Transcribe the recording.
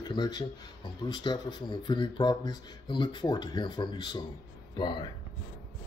Connection. I'm Bruce Stafford from Infinity Properties and look forward to hearing from you soon. Bye.